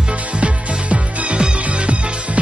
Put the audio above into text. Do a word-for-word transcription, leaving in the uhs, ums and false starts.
(no speech)